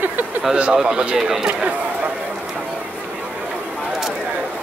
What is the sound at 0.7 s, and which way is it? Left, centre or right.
Speech, centre.